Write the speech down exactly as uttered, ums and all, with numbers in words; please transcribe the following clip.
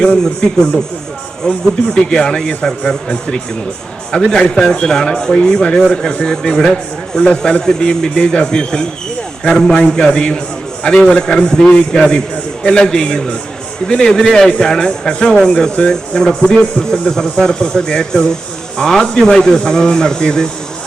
നിർത്തിക്കൊണ്ടും ബുദ്ധിമുട്ടിക്കുകയാണ് ഈ സർക്കാർ മത്സരിക്കുന്നത്. അതിന്റെ അടിസ്ഥാനത്തിലാണ് ഇപ്പോൾ ഈ മലയോര കർഷകരുടെ ഇവിടെ ഉള്ള സ്ഥലത്തിന്റെയും വില്ലേജ് ഓഫീസിൽ കരം വാങ്ങിക്കാതെയും അതേപോലെ കരം സ്വീകരിക്കാതെയും എല്ലാം ചെയ്യുന്നത്. ഇതിനെതിരെയായിട്ടാണ് കർഷക കോൺഗ്രസ് നമ്മുടെ പുതിയ പ്രസിഡന്റ്, സംസ്ഥാന പ്രസിഡന്റ് ഏറ്റവും ആദ്യമായിട്ട് സമരം നടത്തിയത്.